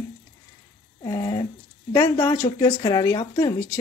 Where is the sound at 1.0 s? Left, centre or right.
Centre.